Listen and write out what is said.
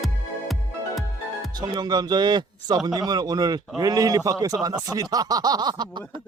청년감자의 사부님을 오늘 웰리힐리파크에서 만났습니다.